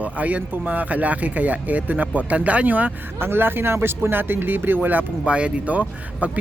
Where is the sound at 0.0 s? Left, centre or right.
Right.